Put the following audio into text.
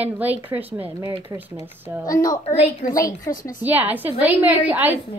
And late Christmas, Merry Christmas. So no, late Christmas. Late Christmas. Yeah, I said late Merry Christmas.